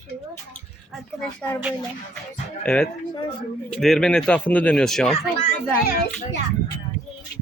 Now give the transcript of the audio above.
Arkadaşlar böyle. Evet. Değirmenin etrafında dönüyoruz şu an. Çok güzel.